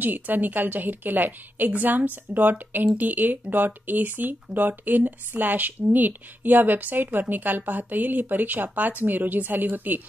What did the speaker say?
चा निकाल जाहीर केलाय. exams.nta.ac.in/NEET या वेबसाईटवर निकाल पाहता येईल. ही परीक्षा 5 मे रोजी झाली होती.